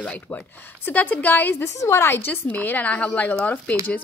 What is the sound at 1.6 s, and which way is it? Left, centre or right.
Speech, left.